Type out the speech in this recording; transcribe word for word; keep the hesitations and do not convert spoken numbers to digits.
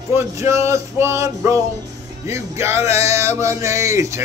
For just one roll, you gotta have an ace.